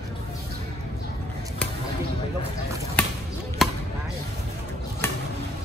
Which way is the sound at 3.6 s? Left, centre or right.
Centre.